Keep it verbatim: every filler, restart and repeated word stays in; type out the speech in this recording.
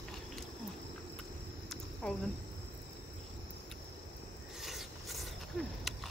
Hold on.